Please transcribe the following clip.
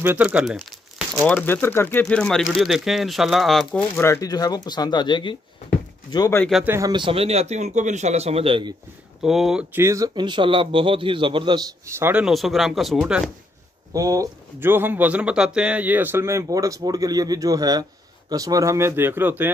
बेहतर कर लें और बेहतर करके फिर हमारी वीडियो देखें, इंशाल्लाह आपको वैरायटी जो है वो पसंद आ जाएगी। जो भाई कहते हैं हमें समझ नहीं आती, उनको भी इंशाल्लाह समझ आएगी। तो चीज़ इंशाल्लाह बहुत ही ज़बरदस्त 950 ग्राम का सूट है। तो जो हम वज़न बताते हैं ये असल में इंपोर्ट एक्सपोर्ट के लिए भी जो है कस्टमर हमें देख रहे होते हैं।